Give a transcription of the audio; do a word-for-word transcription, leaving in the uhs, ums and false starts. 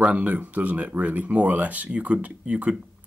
Brand new, doesn't it, really? More or less. You could you could.